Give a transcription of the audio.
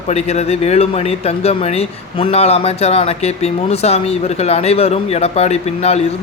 படுகிறது. வேலுமணி, தங்கமணி, முன்னாள் அமைச்சரான KP Munusamy இவர்கள் அனைவரும் எடப்பாடி பின்னால் இருந்து.